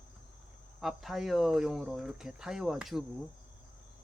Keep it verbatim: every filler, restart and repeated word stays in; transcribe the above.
앞 타이어용으로 이렇게 타이어와 주부.